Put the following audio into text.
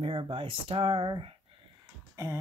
Mirabai Star.